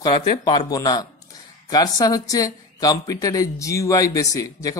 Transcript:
করাতে পারবো না। কারসার হচ্ছে কম্পিউটারের জিইউআই বেসে, যাকে